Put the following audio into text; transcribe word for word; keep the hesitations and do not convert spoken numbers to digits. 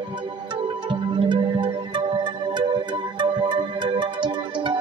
(no speech)